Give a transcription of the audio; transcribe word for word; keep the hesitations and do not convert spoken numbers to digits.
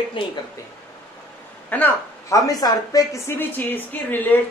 नहीं करते, है ना। हम इस अर्थ पे किसी भी चीज की रिलेट।